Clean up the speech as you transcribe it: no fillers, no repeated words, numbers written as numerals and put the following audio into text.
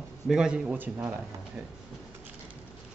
没关系，我请他来。嘿。